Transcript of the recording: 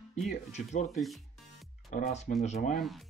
И четвертый раз мы нажимаем.